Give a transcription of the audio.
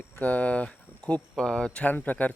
एक खूप छान प्रकारचं.